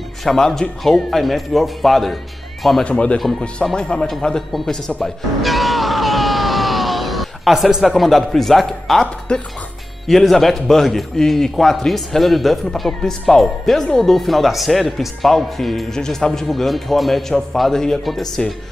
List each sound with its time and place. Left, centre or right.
0.2 s speech: centre
2.8 s a man's voice: left; by 4.5 s centre
5.0 s music: centre
7.9 s speech: centre
9.3 s speech: left
10.0 s a man's voice: centre